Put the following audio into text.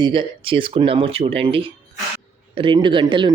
చేసుకున్నామో చూడండి. 2 గంటలు.